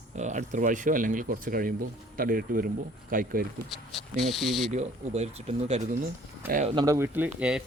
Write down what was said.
അടുത്ത പ്രാവശ്യമോ അല്ലെങ്കിൽ കുറച്ച് കഴിയുമ്പോൾ തടയിട്ട് വരുമ്പോൾ കായ്ക്കുമായിരിക്കും. നിങ്ങൾക്ക് ഈ വീഡിയോ ഉപകരിച്ചിട്ടെന്ന് കരുതുന്നു. നമ്മുടെ വീട്ടിൽ.